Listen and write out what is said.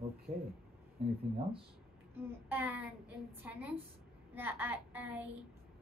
Okay. Anything else? And in tennis, that I.